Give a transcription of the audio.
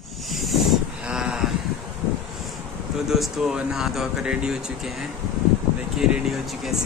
हाँ तो दोस्तों नहा धो कर रेडी हो चुके हैं, देखिए रेडी हो चुके हैं।